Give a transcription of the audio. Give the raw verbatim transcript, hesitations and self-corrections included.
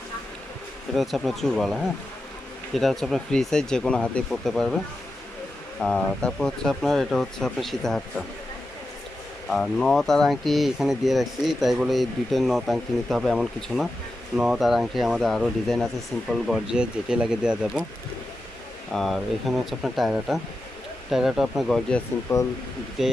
এটা হচ্ছে আপনার চুরবালা, হ্যাঁ, যেটা হচ্ছে আপনার ফ্রি সাইজ, যে কোনো হাতেই পরতে পারবে। আর তারপর হচ্ছে আপনার এটা হচ্ছে আপনার সীতাহারটা। আর নথ আর আংটি এখানে দিয়ে রাখছি, তাই বলে এই দুইটাই নথ আংটি নিতে হবে এমন কিছু না। নথ আর আংটি আমাদের আরও ডিজাইন আছে, সিম্পল গর্জিয়াস যেটাই লাগে দেওয়া যাবে। আর এখানে হচ্ছে আপনার টায়রাটা, টায়রাটা আপনার গর্জিয়াস সিম্পল দুটাই।